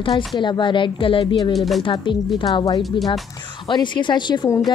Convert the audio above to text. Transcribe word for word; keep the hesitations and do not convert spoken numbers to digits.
था। इसके अलावा रेड कलर भी अवेलेबल था, पिंक भी था, वाइट भी था और इसके साथ शिफॉन का।